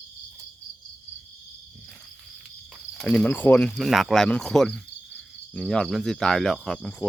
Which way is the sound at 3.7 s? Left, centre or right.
Centre.